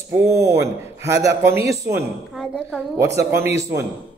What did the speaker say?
Spoon. هذا قميص. هذا قميص. What's a قميص?